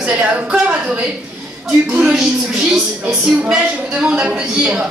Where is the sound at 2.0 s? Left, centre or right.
Centre.